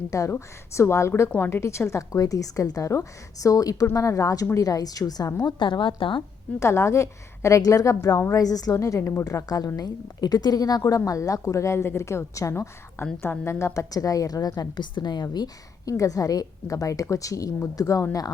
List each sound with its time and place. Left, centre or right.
0.1 s a woman's voice: left
6.6 s a woman's voice: left
9.2 s a woman's voice: left
13.0 s a woman's voice: left
14.9 s a woman's voice: left
15.9 s a woman's voice: left